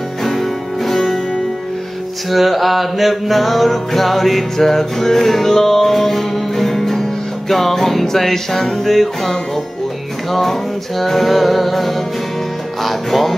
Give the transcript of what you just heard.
เธออาจเหน็บหนาวทุกคราวที่เจอคลื่นลม ก็ห่มใจฉันด้วยความอบอุ่นของเธอ อาจมอง